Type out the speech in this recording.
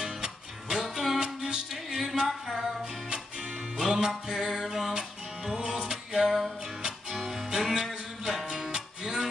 Welcome to stay at my house. Well, my parents will both be out, and there's a blanket in.